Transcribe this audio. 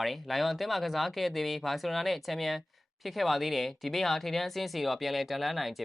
တယ်။လိုင်ယွန်အသင်းမှာကစားခဲ့သေးပြီးဘာစီလိုနာနဲ့ချန်ပီယံဖြစ်ခဲ့ပါသေးတယ်။ဒီပေဟာထိပ်တန်းအဆင့်ဆီတော့ပြန်လည်တက်လှမ်းနိုင်ခြင်း